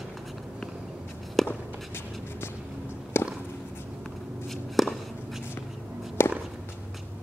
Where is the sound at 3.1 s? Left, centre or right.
Left.